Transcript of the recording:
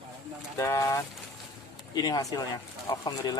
Dan ini hasilnya, alhamdulillah.